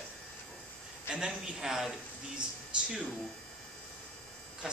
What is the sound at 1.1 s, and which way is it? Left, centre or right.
Speech, centre.